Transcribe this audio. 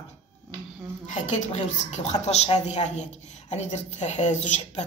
هكا تبغيو تسقيو، خاطرش هذه ها هي راني درت زوج حبات.